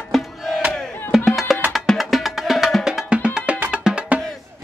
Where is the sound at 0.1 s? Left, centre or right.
Centre.